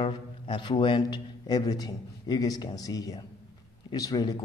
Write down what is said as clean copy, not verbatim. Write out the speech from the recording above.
And fluent, everything you guys can see here. It's really cool.